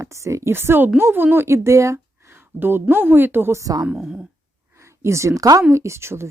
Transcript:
І все одно воно іде до одного і того самого. І з жінками, і з чоловіками.